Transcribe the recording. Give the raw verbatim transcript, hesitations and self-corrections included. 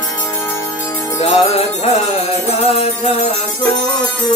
Radha Radha.